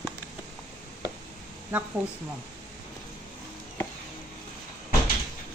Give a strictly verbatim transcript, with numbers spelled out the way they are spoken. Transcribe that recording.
Nak, post mo.